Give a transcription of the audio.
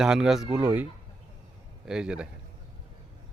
ধান গাছগুলোই এই যে দেখেন।